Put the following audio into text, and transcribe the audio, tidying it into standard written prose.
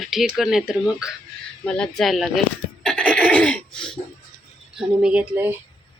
ठीक, नाही तर मग मलाच जायला लागेल. आणि मी घेतलं आहे.